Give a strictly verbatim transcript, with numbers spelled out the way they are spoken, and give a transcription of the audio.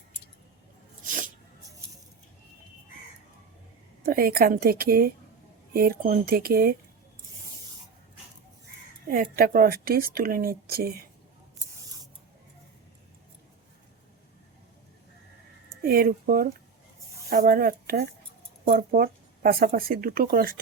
তো এখান থেকে এর কোণ থেকে একটা ক্রস স্টিচ তুলে নিচ্ছি। এর উপর আবারও একটা পরপর পাশাপাশি দুটো ক্রস।